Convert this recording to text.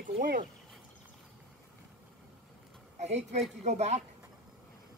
A winner. I hate to make you go back.